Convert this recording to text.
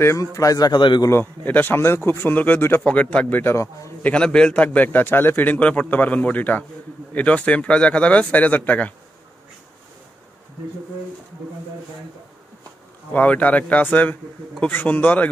Same price রাখা যাবে এগুলো। এটা সামনে খুব সুন্দর করে দুইটা পকেট থাকবে, এটারও এখানে বেল্ট থাকবে একটা, চাইলে ফিটিং করে পড়তে পারবেন বডিটা। এটাও সেম প্রাইস রাখা যাবে 4000 টাকা। ওয়াও, এটা আরেকটা আছে খুব সুন্দর।